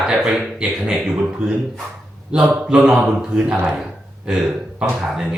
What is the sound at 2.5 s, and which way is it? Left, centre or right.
Speech, centre.